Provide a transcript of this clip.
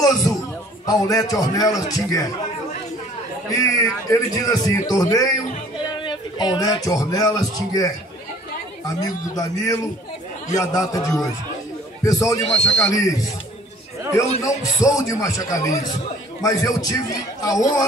Paulette Ornelas Tingué. E ele diz assim: torneio Paulette Ornelas Tingué, amigo do Danilo, e a data de hoje. Pessoal de Machacalis, eu não sou de Machacalis, mas eu tive a honra.